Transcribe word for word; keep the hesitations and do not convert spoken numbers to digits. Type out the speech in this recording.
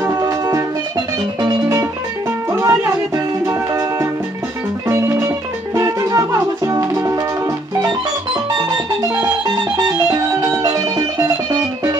Korwaria getenga, getenga kwa masomo.